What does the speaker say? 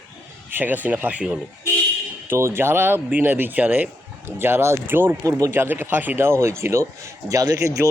শেখ হাসিনা ফাঁসি হলো। তো যারা বিনা বিচারে, যারা জোরপূর্বক যাদেরকে ফাঁসি দেওয়া হয়েছিল, যাদেরকে জোর